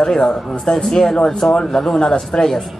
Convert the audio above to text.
Arriba, donde está el cielo, el sol, la luna, las estrellas.